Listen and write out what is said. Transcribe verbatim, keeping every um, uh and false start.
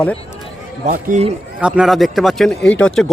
বলে। বাকি আপনারা দেখতে পাচ্ছেন এইটা হচ্ছে।